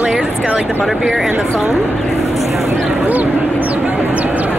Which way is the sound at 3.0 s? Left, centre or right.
Right.